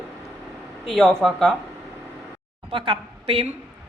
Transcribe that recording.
തീ ഓഫാക്കാം. അപ്പോൾ കപ്പയും.